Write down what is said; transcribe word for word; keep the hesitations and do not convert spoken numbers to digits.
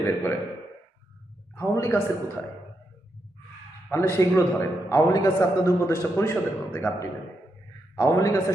বের করেন। আওয়ামী লীগ আছে কোথায়? মানে সেগুলো ধরেন। আওয়ামী লীগ আছে আপনাদের উপদেষ্টা পরিষদের মধ্যে ঘাপটি মেরে। আওয়ামী লীগ আছে।